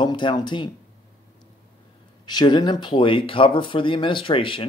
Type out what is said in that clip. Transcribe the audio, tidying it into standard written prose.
Hometown team. Should an employee cover for the administration?